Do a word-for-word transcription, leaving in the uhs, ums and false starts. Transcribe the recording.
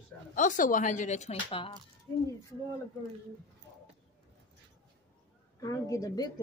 Also one hundred twenty-five. You need a smaller version. I don't get the big one.